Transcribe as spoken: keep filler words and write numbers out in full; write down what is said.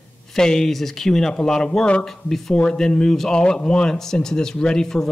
phase is queuing up a lot of work before it then moves all at once into this ready for